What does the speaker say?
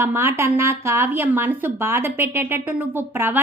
మాట అన్నా కావ్య మనసు బాధ పెట్టేటట్టు నువ్వు.